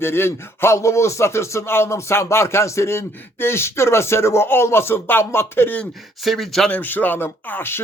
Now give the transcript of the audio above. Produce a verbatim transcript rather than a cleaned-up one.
Derin, havlumu ıslatırsın alnım sen varken serin, değiştirme serumu olmasın damla terin, Sevilcan hemşire hanım aşık.